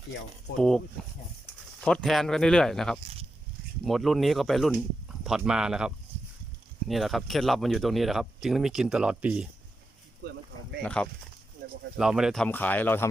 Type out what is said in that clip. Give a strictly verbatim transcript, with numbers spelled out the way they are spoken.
ปลูก ทดแทนกันเรื่อยๆนะครับ หมดรุ่นนี้ก็ไปรุ่นถอดมานะครับ นี่แหละครับเคล็ดลับมันอยู่ตรงนี้แหละครับ จึงได้มีกินตลอดปี นะครับ เราไม่ได้ทำขายเราทำ